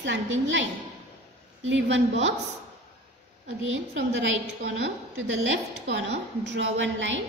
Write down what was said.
Slanting line. Leave one box. Again from the right corner to the left corner, draw one line.